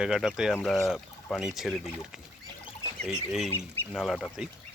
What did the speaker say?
জায়গাটাতে আমরা পানি ছেড়ে দিই আর কি, এই নালাটাতেই।